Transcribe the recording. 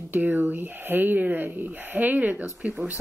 Do. He hated it. He hated those people were so